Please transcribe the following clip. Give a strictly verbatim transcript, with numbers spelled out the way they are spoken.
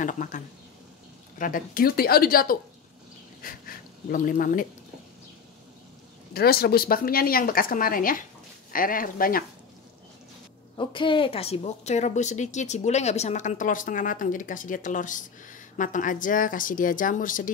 Sendok makan. Rada guilty, aduh jatuh. Belum lima menit. Terus rebus bakminya nih yang bekas kemarin ya. Airnya harus banyak. Oke, kasih bokcoy rebus sedikit. Si bule nggak bisa makan telur setengah matang, jadi kasih dia telur matang aja, kasih dia jamur sedikit.